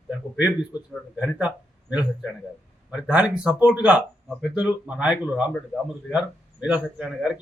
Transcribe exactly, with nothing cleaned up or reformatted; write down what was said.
దానికి ఒక పేరు తీసుకొచ్చినటువంటి ఘనత మేలా సత్యనారాయణ గారు. మరి దానికి సపోర్టుగా మా పెద్దలు, మా నాయకులు రామరెడ్డి దామోదర్ గారు మేలా సత్యనారాయణ గారికి.